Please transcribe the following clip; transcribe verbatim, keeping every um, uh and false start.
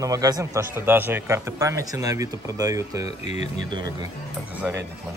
Магазин, потому что даже карты памяти на Авито продают и, и недорого. Также зарядить можно.